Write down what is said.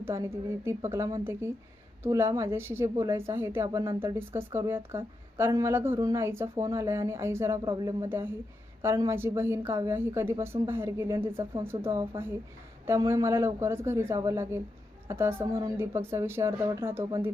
आणि ती दीपकला म्हणते की तुला माझ्याशी जे बोलायचं आहे ते आपण नंतर डिस्कस करूयात का, कारण मला घरून आईचा फोन आला आहे आणि आई जरा प्रॉब्लेममध्ये आहे, कारण माझी बहीण काव्या ही कधीपासून बाहेर गेली आणि तिचा फोनसुद्धा ऑफ आहे, त्यामुळे मला लवकरच घरी जावं लागेल. आता असं म्हणून दीपकचा विषय अर्धवट राहतो, पण.